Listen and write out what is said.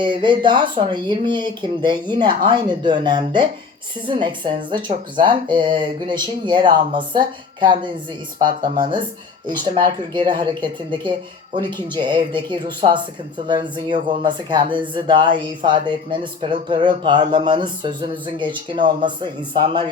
Ve daha sonra 20 Ekim'de yine aynı dönemde sizin ekseninizde çok güzel güneşin yer alması, kendinizi ispatlamanız, işte Merkür geri hareketindeki 12. evdeki ruhsal sıkıntılarınızın yok olması, kendinizi daha iyi ifade etmeniz, pırıl pırıl parlamanız, sözünüzün geçkin olması, insanlar